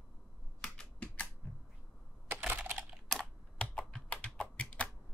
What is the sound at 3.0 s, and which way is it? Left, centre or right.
Computer keyboard, centre.